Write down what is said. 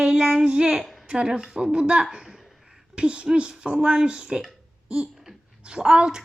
Eğlence tarafı. Bu da pişmiş falan işte. Su alt.